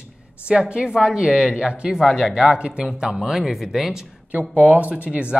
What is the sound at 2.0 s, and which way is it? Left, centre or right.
Speech, centre.